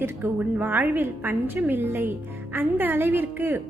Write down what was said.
உன் வாழ்வில் பஞ்சமில்லை. அந்த அளவிற்கு.